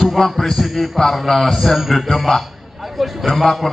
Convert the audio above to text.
Souvent précédée par celle de Demba. Demba.